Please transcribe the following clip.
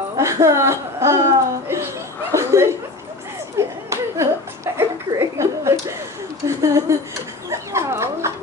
Wow.